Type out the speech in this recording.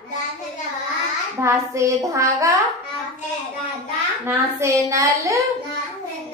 धा से धागा, ना से नल।